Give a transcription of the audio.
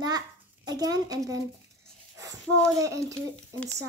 That again, and then fold it into inside.